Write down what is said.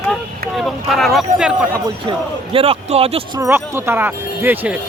এবং তারা রক্তের কথা বলছে, যে রক্ত অজস্র রক্ত তারা দিয়েছে।